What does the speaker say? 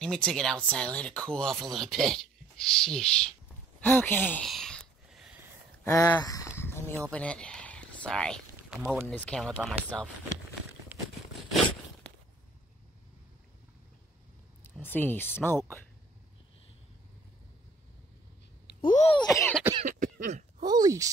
Let me take it outside, let it cool off a little bit. Sheesh. Okay. Let me open it. Sorry, I'm holding this camera by myself. I don't see any smoke. Ooh! Holy.